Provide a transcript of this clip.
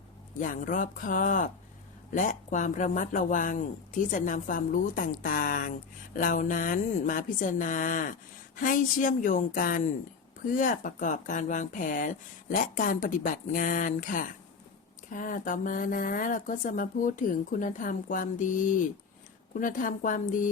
อย่างรอบคอบ และความระมัดระวังที่จะนำความรู้ต่างๆ เหล่านั้นมาพิจารณาให้เชื่อมโยงกัน เพื่อประกอบการวางแผนและการปฏิบัติงานค่ะ ค่ะ ต่อมานะเราก็จะมาพูดถึงคุณธรรมความดี คุณธรรมความดี